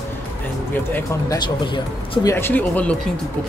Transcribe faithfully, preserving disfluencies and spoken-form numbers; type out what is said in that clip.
And we have the aircon latch over here. So we're actually overlooking to Bukit.